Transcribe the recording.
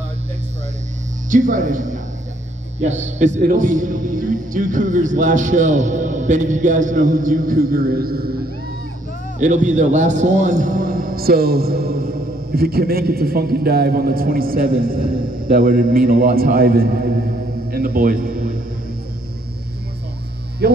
Next Friday. 2 Fridays from now. Yes. It'll be Dude Cougar's last show. If any of you guys know who Dude Cougar is, it'll be their last one. So if you can make it to Funk and Dive on the 27th, that would mean a lot to Ivan and the boys.